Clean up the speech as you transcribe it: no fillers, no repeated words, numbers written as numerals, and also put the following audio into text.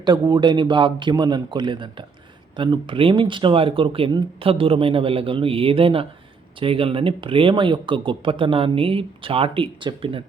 పెట్టకూడని భాగ్యం అని అనుకోలేదంట. తను ప్రేమించిన వారి కొరకు ఎంత దూరమైనా వెళ్ళగలను, ఏదైనా చేయగలనని ప్రేమ యొక్క గొప్పతనాన్ని చాటి చెప్పిన.